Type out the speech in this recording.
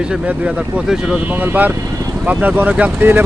মে 2025 রোজ মঙ্গলবার পাবনার বনগ্রাম তিল।